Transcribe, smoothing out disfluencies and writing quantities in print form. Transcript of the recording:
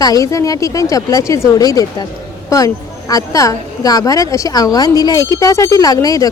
काही जण या ठिकाणी चपलाचे जोडही देतात. पण आता गाभाऱ्यात असे आव्हान दिले आहे की त्यासाठी लागणारी.